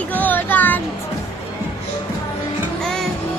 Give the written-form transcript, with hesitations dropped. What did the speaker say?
Legoland.